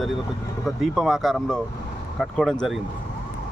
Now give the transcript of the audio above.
జరిగింది. ఒక దీపం ఆకారంలో కట్టుకోవడం జరిగింది.